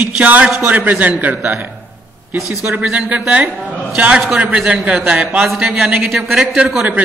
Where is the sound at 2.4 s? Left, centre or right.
Centre.